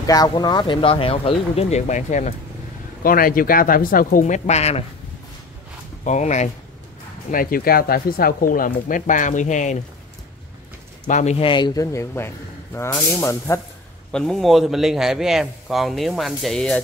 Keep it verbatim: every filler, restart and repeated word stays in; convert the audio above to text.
Cao của nó thì em đo hẹo thử cô chú anh chị các bạn xem nè. Con này chiều cao tại phía sau khu mét ba nè. Còn con này, con này chiều cao tại phía sau khu là một mét ba mươi hai nè. ba mươi hai cô chú anh chị các bạn. Đó, nếu mình thích, mình muốn mua thì mình liên hệ với em. Còn nếu mà anh chị.